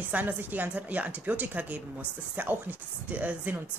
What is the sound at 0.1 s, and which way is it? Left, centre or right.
Speech, right.